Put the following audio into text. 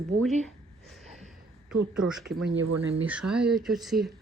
Цибулі. Тут трошки мені вони мішають оці.